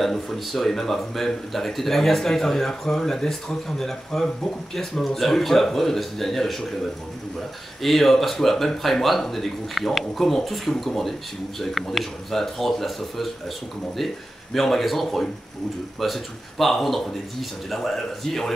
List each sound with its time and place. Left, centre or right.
0.0 s speech: centre
7.8 s speech: centre